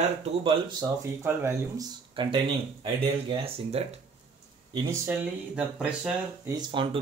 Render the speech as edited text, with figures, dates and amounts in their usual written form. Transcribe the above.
There are two bulbs of equal volumes containing ideal gas in that. Initially the pressure is found to